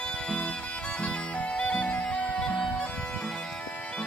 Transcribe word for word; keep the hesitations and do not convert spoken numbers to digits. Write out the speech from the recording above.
(no speech)